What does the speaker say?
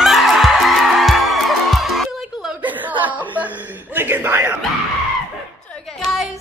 You're like Logan Paul. Look at my Okay. Guys,